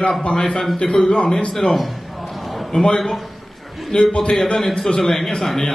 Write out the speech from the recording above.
Grabbarna i 57an, minns ni dem? De har ju gått nu på tvn inte för så länge sedan igen.